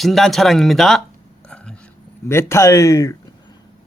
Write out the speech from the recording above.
진단 차량입니다. 메탈.